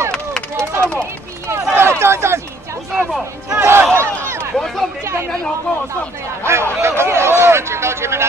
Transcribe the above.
我送我，赞赞赞！我送我，赞！我送你跟联合国送。来，我们的工作人员请到前面来。